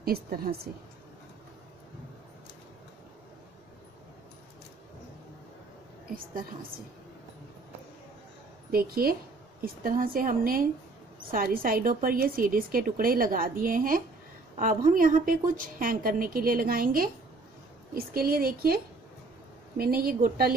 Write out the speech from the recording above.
इस तरह से, इस तरह से। देखिए इस तरह से हमने सारी साइडों पर ये सीडीज के टुकड़े लगा दिए हैं। अब हम यहाँ पे कुछ हैंग करने के लिए लगाएंगे। इसके लिए देखिए मैंने ये गोटा।